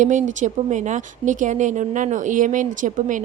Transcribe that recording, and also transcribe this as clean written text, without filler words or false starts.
ఏమైంది చెప్పు మీనా, నీకే నేనున్నాను, ఏమైంది చెప్పు మీనా.